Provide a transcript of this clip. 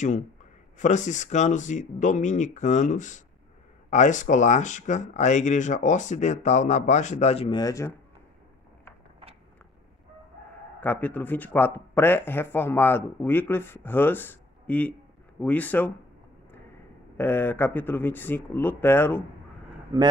21. Franciscanos e dominicanos, a escolástica, a Igreja Ocidental na Baixa Idade Média. Capítulo 24. Pré-reformado, Wycliffe, Hus e Wessel. Capítulo 25. Lutero.